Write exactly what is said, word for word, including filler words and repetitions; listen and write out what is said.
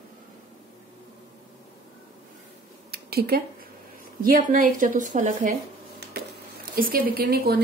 ठीक है, ये अपना एक चतुष्फलक है, इसके विकीर्णी कोने।